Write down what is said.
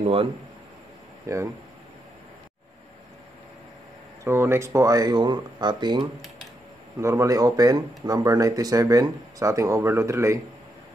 1. Yan. So next po ay yung ating normally open number 97 sa ating overload relay.